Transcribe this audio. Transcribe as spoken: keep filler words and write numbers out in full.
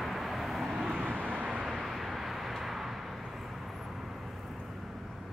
(no speech)